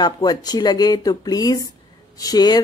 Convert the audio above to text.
आपको अच्छी लगे तो प्लीज़ शेयर।